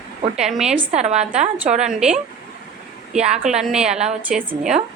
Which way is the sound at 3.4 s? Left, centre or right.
Centre.